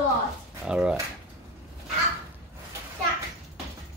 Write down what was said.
All right.